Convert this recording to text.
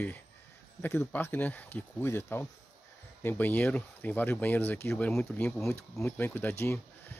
Daqui do parque, né? Que cuida e tal. Tem banheiro, tem vários banheiros aqui, os banheiros muito limpos, muito, muito bem cuidadinho.